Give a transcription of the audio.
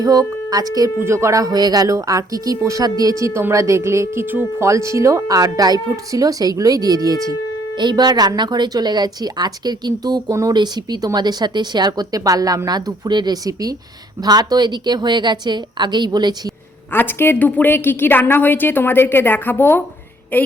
হোক, আজকের পুজো করা হয়ে গেল। আর কি কি প্রসাদ দিয়েছি তোমরা দেখলে, কিছু ফল ছিল আর ড্রাই ফ্রুট ছিল, সেইগুলোই দিয়ে দিয়েছি। এইবার রান্নাঘরে চলে গেছি। আজকের কিন্তু কোনো রেসিপি তোমাদের সাথে শেয়ার করতে পারলাম না, দুপুরের রেসিপি। ভাতও এদিকে হয়ে গেছে, আগেই বলেছি। আজকে দুপুরে কি কি রান্না হয়েছে তোমাদেরকে দেখাবো। এই।